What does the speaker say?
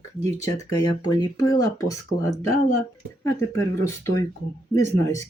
Дівчатка, я поліпила, поскладала, а тепер в розстойку. Не знаю,